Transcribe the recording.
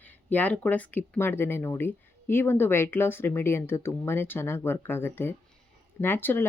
ಯಾರು ಕೂಡ ಸ್ಕಿಪ್ ಮಾಡ್ದೇ ನೋಡಿ. ಈ ಒಂದು weight loss remedy ಅಂತೂ ತುಂಬಾ ಚೆನ್ನಾಗಿ ವರ್ಕ್ ಆಗುತ್ತೆ. ನ್ಯಾಚುರಲ್.